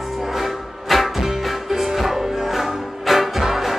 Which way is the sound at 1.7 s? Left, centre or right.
Centre.